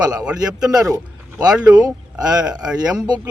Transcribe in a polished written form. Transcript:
వాళ్ళు చెప్తున్నారు, వాళ్ళు ఎం బుక్.